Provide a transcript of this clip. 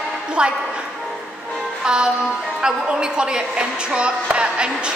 Like, I will only call it